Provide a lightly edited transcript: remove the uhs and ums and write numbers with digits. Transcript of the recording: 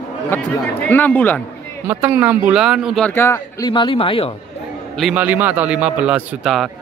6 bulan. Meteng 6 bulan untuk harga 55 yo. 55 atau 15 juta.